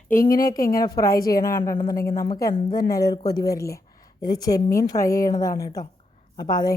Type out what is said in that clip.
ഇങ്ങനെയൊക്കെ ഇങ്ങനെ ഫ്രൈ ചെയ്യണ കണ്ടിട്ടുണ്ടെന്നുണ്ടെങ്കിൽ നമുക്ക് എന്ത് തന്നെയാലും ഒരു കൊതി വരില്ലേ. ഇത് ചെമ്മീൻ ഫ്രൈ ചെയ്യണതാണ് കേട്ടോ. അപ്പോൾ അത്.